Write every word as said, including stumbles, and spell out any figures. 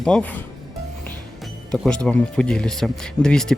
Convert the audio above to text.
Також з вами поділюся. двісті.